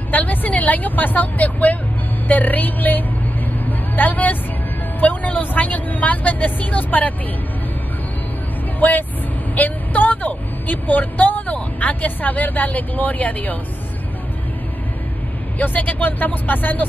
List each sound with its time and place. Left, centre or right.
0.1 s speech: left
3.6 s vehicle: left
5.0 s speech: left
8.7 s speech: left
15.6 s speech: left